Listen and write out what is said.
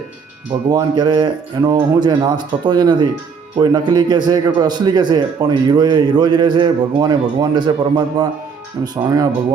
ભગવાન ક્યારે એનો શું છે, નાશ થતો જ નથી. કોઈ નકલી કહેશે કે કોઈ અસલી કહેશે, પણ હીરો એ હીરો જ રહેશે, ભગવાન એ ભગવાન રહેશે, પરમાત્મા. એમ સ્વામિનારાયણ ભગવાન.